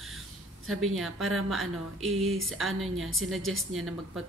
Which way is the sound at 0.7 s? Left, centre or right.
Centre.